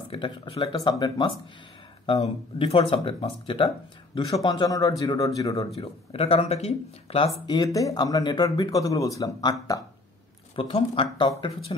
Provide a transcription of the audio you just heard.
এটা আসলে একটা subnet mask, default subnet mask, যেটা 255.0.0.0। এটার কারণটা কি? ক্লাস এ তে আমরা নেটওয়ার্ক বিট কতগুলো বলছিলাম? 8টা। প্রথম 8টা অক্টেট হচ্ছে।